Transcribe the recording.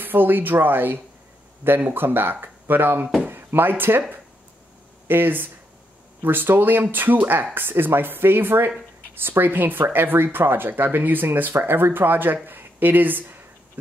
Fully dry, then we'll come back. But my tip is Rust-Oleum 2X is my favorite spray paint for every project. I've been using this for every project. It is